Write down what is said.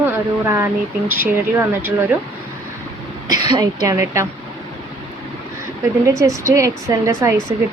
ഒരു റാണി പിങ്ക് ഷെയ്ഡിൽ വന്നിട്ടുള്ളൊരു ഐറ്റാണ് കേട്ടോ. അപ്പോൾ ഇതിന്റെ ചെസ്റ്റ് എക്സലിന്റെ സൈസ്.